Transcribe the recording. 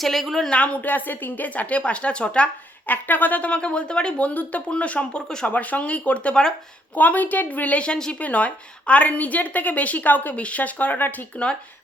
ছেলেগুলোর নাম উঠে আসে 3টে, 4টে, 5টা, 6টা। একটা কথা তোমাকে বলতে পারি, বন্ধুত্বপূর্ণ সম্পর্ক সবার সঙ্গেই করতে পারো, কমিটেড রিলেশনশিপে নয়। আর নিজের থেকে বেশি কাউকে বিশ্বাস করাটা ঠিক নয়।